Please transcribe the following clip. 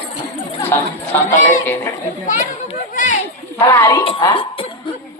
సంతలేకేది. తలారి. ఆ?